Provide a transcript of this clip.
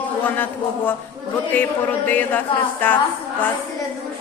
Лона Твого, бо Ти породила Христа, Спасителя.